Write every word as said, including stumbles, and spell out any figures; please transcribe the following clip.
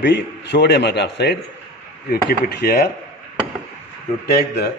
Be sodium hydroxide. You keep it here. You take the